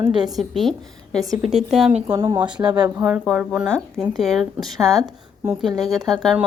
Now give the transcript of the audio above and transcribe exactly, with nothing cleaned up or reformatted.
Recipe. রেসিপিটিতে আমি কোনো মশলা ব্যবহার করব না, কিন্তু এর স্বাদ মুখে লেগে থাকার।